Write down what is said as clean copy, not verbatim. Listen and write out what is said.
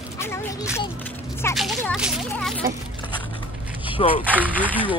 I don't know, maybe you could shut the video off and delete it. I don't know. Shut the video.